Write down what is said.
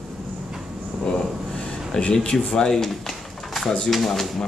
Ó, a gente vai fazer uma